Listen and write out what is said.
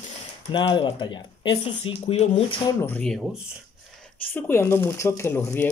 Nada de batallar. Eso sí, cuido mucho los riegos. Yo estoy cuidando mucho que los riegos.